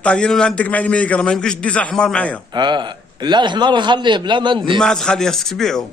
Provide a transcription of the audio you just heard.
طاليان ولا عندك مع الميريكان؟ ما يمكنش دي حمار معايا. لا، الحمار نخليه بلا ما ندير. ما تخليه، خصك تبيعه.